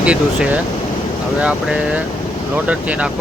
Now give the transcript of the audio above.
દીધું છે. હવે આપણે લોડરથી નાખો.